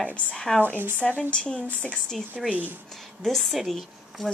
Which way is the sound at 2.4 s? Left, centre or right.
Centre.